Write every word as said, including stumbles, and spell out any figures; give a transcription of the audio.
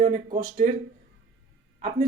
অনেক কষ্টের। আপনি।